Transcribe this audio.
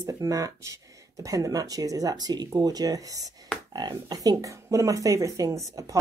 That match, the pen that matches is absolutely gorgeous. I think one of my favourite things, apart